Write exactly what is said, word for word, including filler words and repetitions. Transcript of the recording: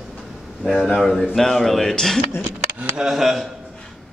Yeah, not really. Not really.